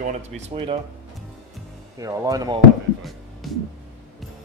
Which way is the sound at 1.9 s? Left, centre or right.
Centre.